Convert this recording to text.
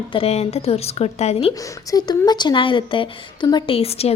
ಮಾಡ್ತಾರೆ ಅಂತ ತೋರಿಸ್ಕೊಡ್ತಾ ಇದ್ದೀನಿ. ಸೊ ಇದು ತುಂಬ ಚೆನ್ನಾಗಿರುತ್ತೆ, ತುಂಬ ಟೇಸ್ಟಿಯಾಗಿ.